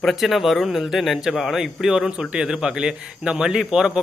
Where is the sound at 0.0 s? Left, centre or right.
Centre.